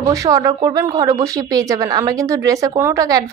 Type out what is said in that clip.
বসে অর্ডার করবেন, ঘরে বসেই পেয়ে যাবেন। আমরা কিন্তু ড্রেসের কোনো টাকা।